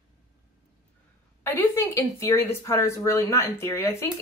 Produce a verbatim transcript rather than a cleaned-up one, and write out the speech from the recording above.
I do think in theory this powder is really, not in theory, I think